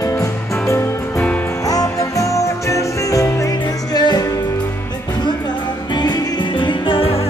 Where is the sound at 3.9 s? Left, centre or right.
Left.